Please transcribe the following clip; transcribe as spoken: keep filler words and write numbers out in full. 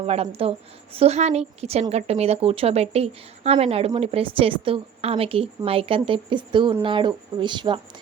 అవ్వడంతో సుహాని కిచెన్ గట్టు మీద కూర్చోబెట్టి ఆమె నడుముని ప్రెస్ చేస్తూ ఆమెకి మైకం తెప్పిస్తూ ఉన్నాడు విశ్వ.